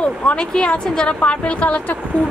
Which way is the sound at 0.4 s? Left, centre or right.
Centre.